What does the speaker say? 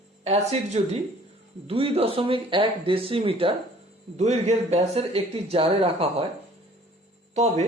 acid যদি 2.1 decimetre দৈর্ঘ্যের ব্যাসের একটি জারে রাখা হয়, তবে